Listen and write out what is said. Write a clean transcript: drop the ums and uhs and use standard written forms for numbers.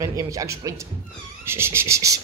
Wenn ihr mich anspringt.